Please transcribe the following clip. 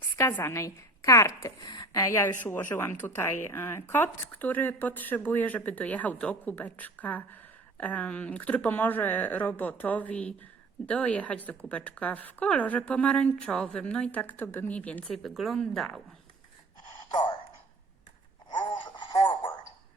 Wskazanej karty. Ja już ułożyłam tutaj kod, który potrzebuję, żeby dojechał do kubeczka, który pomoże robotowi dojechać do kubeczka w kolorze pomarańczowym. No i tak to by mniej więcej wyglądało. Start. Move forward.